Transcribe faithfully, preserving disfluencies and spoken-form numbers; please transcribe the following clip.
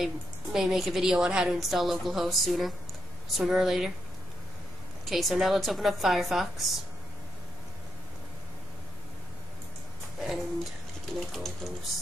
May make a video on how to install localhost sooner, sooner or later. Okay, so now let's open up Firefox and localhost.